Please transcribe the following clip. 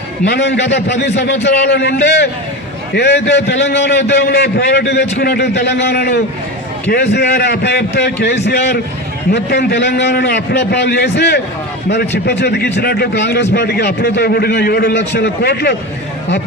మనం గత 10 సంవత్సరాల నుండి ఏదైతే తెలంగాణ ఉద్యమంలో పోరాటి తెచ్చుకున్నట్టు తెలంగాణను కేసీఆర్ అప్పచెప్తే కేసీఆర్ మొత్తం తెలంగాణను అప్పుల పాలు చేసి మరి చిప్ప చేతికి ఇచ్చినట్లు కాంగ్రెస్ పార్టీకి అప్పులతో కూడిన 7 లక్షల కోట్లు.